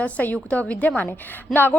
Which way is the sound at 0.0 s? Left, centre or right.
Left.